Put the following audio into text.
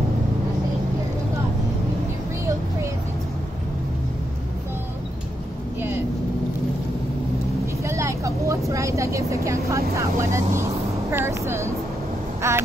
And then here you got the real crazy. So yeah, if you like a boat ride, I guess you can contact one of these persons and